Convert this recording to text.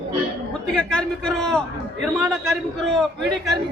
ಗುತ್ತಿಗೆ ಕಾರ್ಮಿಕರು, ನಿರ್ಮಾಣ ಕಾರ್ಮಿಕರು, ಬೀಡಿ ಕಾರ್ಮಿಕರು.